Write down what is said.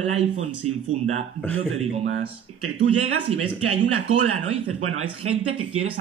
El iPhone sin funda, no te digo más. Que tú llegas y ves que hay una cola, ¿no? Y dices, bueno, es gente que quiere